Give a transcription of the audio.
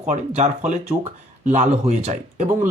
করে, যার ফলে চোখ লাল হয়ে যায় এবং।